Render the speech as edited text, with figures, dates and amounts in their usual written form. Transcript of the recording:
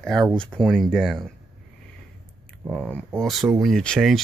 Arrows pointing down. Also, when you change